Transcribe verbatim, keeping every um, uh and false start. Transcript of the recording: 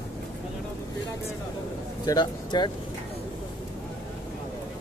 ചേട്ടാ ചേട്ടാ.